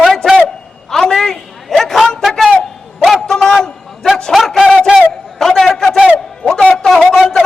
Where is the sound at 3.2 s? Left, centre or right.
Centre.